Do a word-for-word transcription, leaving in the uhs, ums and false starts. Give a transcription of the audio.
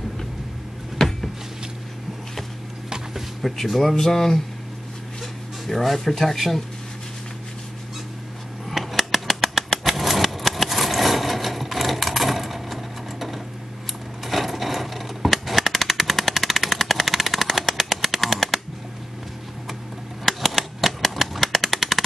Put your gloves on, your eye protection.